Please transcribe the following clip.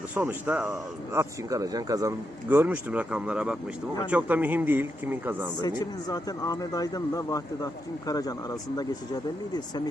Sonuçta Afşin Karacan kazandı. Görmüştüm, rakamlara bakmıştım ama Yani çok da mühim değil kimin kazandığını. Seçimin zaten Ahmet Aydın'la Vahdet Afşin Karacan arasında geçeceği belliydi. Semih